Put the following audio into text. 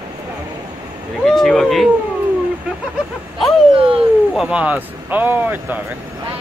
Miren qué chivo aquí. ¡Oh! Vamos a... ¡Oh! Está bien.